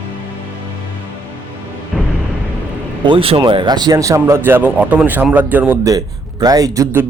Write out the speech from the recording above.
ওই সময় রাশিয়ান সাম্রাজ্য এবং অটোমান সাম্রাজ্যের মধ্যে প্রায় যুদ্ধ।